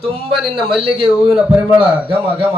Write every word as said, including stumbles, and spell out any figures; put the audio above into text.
ತುಂಬ ನಿನ್ನ ಮಲ್ಲಿಗೆ ಹೂವಿನ ಪರಿಮಳ ಘಮ ಘಮ.